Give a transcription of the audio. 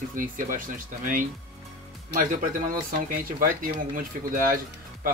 Influencia bastante também. Mas deu para ter uma noção que a gente vai ter alguma dificuldade para